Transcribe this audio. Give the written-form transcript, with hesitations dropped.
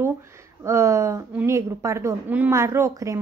Un negru, pardon, un maro crem.